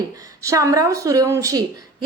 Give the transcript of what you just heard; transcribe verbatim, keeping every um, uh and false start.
Shamrao Suryavanshi.